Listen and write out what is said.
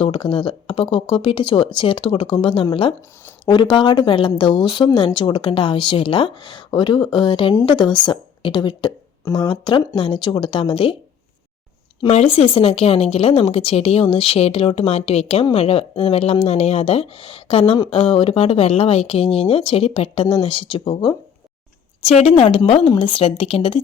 കൊടുക്കുന്നത്. അപ്പോൾ കൊക്കോപീറ്റ് ചേർത്ത് കൊടുക്കുമ്പോൾ നമ്മൾ ഒരുപാട് വെള്ളം ദിവസവും നനച്ചു കൊടുക്കേണ്ട ആവശ്യമില്ല. ഒരു 2 ദിവസം ഇടവിട്ട് മാത്രം നനച്ചു കൊടുത്താൽ മതി. മഴ സീസണൊക്കെ ആണെങ്കിൽ നമുക്ക് ചെടിയെ ഒന്ന് ഷെയ്ഡിലോട്ട് മാറ്റി വയ്ക്കാം, മഴ വെള്ളം നനയാതെ. കാരണം ഒരുപാട് വെള്ളമായി കഴിഞ്ഞ് കഴിഞ്ഞാൽ ചെടി പെട്ടെന്ന് നശിച്ചു പോകും. ചെടി നടുമ്പോൾ നമ്മൾ ശ്രദ്ധിക്കേണ്ടത്